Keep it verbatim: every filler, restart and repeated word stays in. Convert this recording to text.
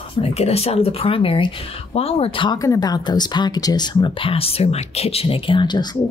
I'm gonna get us out of the primary. While we're talking about those packages, I'm gonna pass through my kitchen again. I just